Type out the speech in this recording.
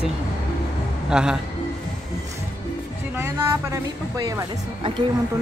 Sí. Ajá. Si no hay nada para mí, pues voy a llevar eso. Aquí hay un montón.